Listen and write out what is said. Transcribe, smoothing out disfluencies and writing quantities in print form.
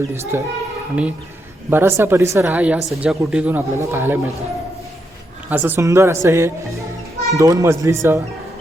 दिसतोय आणि बराचसा परिसर हा या सज्जाकुटीतून आपल्याला पाहायला मिळतो. असं सुंदर असं हे दोन मजलीचं.